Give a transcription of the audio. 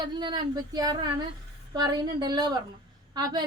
അതിൽ ഞാൻ 56 ആണ് പറയുന്നുണ്ടല്ലോ പറഞ്ഞു. അപ്പോൾ.